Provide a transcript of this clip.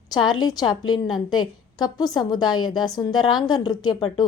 Charlie ಚಾಪ್ಲಿನ್ನಂತೆ ಕಪ್ಪು ಸಮುದಾಯದ ಸುಂದರಾಂಗ ನೃತ್ಯಪಟು.